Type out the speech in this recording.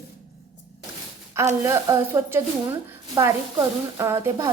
आलं स्वच्छ धुवून बारीक करून ते.